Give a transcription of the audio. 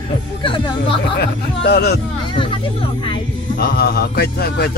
不可能吧？到了。他听不懂台语。好好好，快转快转。